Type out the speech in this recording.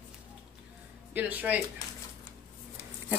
Get it straight.